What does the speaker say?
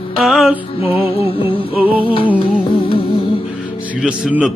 Asmo. Sira sena.